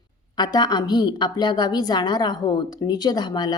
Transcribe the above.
आता आम्ही आपल्या गावी जाणार आहोत, निजधामाला.